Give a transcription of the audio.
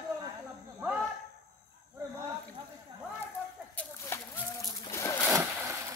মার।